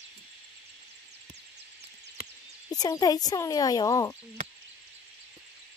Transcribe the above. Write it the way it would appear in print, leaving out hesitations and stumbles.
Ib txheej tag ib txheej li os yom.